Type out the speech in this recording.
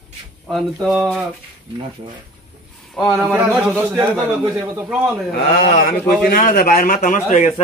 তো আমার 910 টাকা কইছে, তো প্রমাণ হয়ে গেছে। আমি কইছি না যে ভাইয়ের মাথা নষ্ট হয়ে গেছে।